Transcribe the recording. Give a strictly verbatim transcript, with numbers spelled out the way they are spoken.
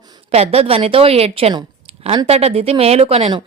పెద్ద ధ్వనితో ఏడ్చెను. అంతట దితి మేలుకొనెను.